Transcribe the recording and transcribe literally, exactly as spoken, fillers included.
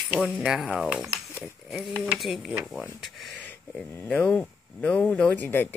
For now, anything you want. And no, no, no, no.